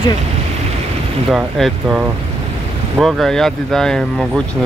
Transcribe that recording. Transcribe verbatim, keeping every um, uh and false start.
Da, eto. Goga, ja ti dajem mogućnost.